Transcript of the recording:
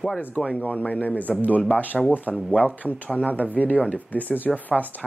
What is going on? My name is Abdul Bashawath and welcome to another video. And if this is your first time